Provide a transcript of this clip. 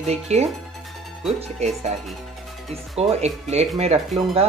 देखिए कुछ ऐसा ही। इसको एक प्लेट में रख लूँगा।